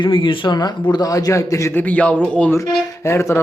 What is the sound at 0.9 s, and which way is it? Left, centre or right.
Speech, left.